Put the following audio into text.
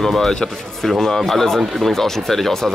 Aber ich hatte viel Hunger. Alle sind übrigens auch schon fertig, außer